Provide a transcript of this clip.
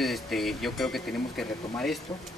Yo creo que tenemos que retomar esto.